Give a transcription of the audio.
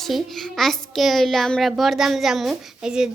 আজকে হইলো আমরা বরদাম যামু। এই যে।